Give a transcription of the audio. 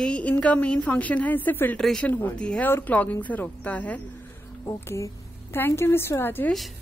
इनका main function है, इससे फिल्ट्रेशन होती है और क्लॉगिंग से रोकता है। Okay, thank you mister Rajesh.